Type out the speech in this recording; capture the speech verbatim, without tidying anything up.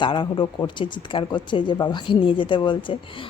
তাড়াহুড়ো করছে, চিৎকার করছে যে বাবাকে নিয়ে যেতে বলছে।